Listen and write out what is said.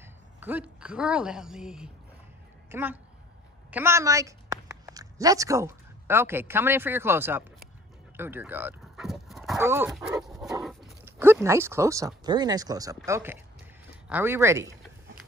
Good girl, Ellie. Come on. Come on, Mike. Let's go. Okay, coming in for your close-up. Oh, dear God. Oh. Good, nice close-up. Very nice close-up. Okay. Are we ready?